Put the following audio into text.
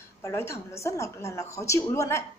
Và nói thẳng là rất là khó chịu luôn đấy.